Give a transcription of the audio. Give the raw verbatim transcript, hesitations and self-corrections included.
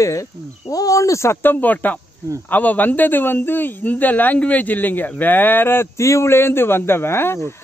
ஓன்னு சத்தம் போட்டான். அவ வந்தது வந்து இந்த லாங்குவேஜ் இல்லைங்க, வேற தீவுலேருந்து வந்தவன்.